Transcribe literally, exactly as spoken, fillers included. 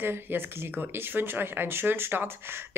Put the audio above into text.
Jetzt Kiliko. Ich wünsche euch einen schönen Start.